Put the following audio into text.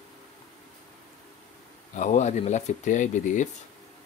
اهو ادي الملف بتاعي PDF.